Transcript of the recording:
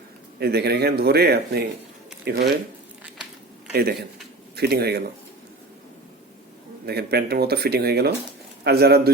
এই দেখেন, এখানে ধরে আপনি এভাবে, এই দেখেন ফিটিং হয়ে গেল। দেখেন প্যান্টের মতো ফিটিং হয়ে গেল। আর যারা দুই